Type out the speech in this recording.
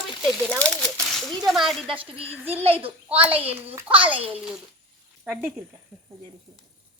ಬಿಡ್ತಿದ್ದೇನೆ ಅವನಿಗೆ. ವಿಡಿಯೋ ಮಾಡಿದಷ್ಟು ಈಸಿ ಇಲ್ಲ ಇದು. ಕೋಲೆ ಎಳೆಯುವುದು, ಕೋಲೆ ಎಳೆಯುವುದು. ರಡ್ಡಿ ತಿರ್ಗ. ಅದೇ ರೀತಿ.